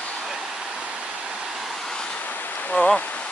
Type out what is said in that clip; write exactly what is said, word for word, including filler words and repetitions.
Ja.